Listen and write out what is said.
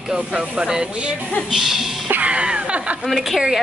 GoPro footage. I'm gonna carry